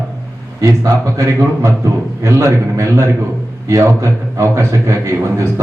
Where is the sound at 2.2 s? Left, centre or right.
Right.